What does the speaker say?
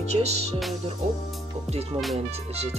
Erop. Op dit moment zit